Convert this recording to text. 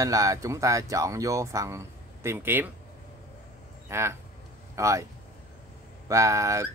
Nên là chúng ta chọn vô phần tìm kiếm ha. Rồi, và.